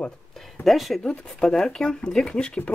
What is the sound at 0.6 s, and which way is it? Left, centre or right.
Speech, centre.